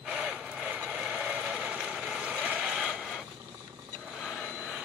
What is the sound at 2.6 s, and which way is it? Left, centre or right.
Mechanisms, centre.